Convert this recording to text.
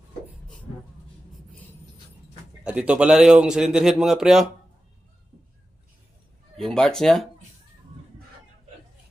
At ito pala yung cylinder head, mga pre, oh. Yung parts niya.